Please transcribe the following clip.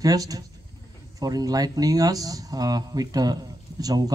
Guest for enlightening us with the Zogam.